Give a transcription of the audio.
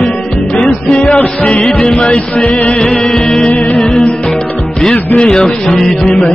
Bizni yaxshi demaysiz, bizni yaxshi demaysiz.